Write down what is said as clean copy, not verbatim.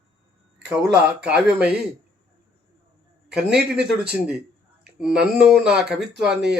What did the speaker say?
కవుల కావ్యమై కన్నీటిని తుడిచింది. నన్ను, నా కవిత్వాన్ని.